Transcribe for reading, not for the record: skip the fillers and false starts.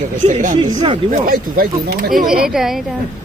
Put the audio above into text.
Questa è grande, Sì, grandi, vai tu, vai tu, non এই যে এটা এটা।